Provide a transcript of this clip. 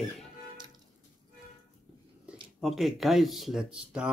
Okay guys, let's start.